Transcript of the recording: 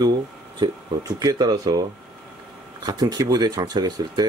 두께에 따라서 같은 키보드에 장착했을 때.